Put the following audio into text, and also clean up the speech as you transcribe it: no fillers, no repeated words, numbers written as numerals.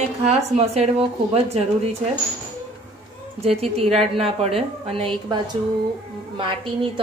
ખાસ મસેડવો ખૂબ જ જરૂરી છે, જેથી તિરાડ ના પડે. અને એક બાજુ માટીની.